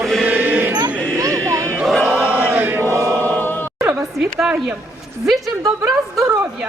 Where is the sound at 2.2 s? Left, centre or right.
Right.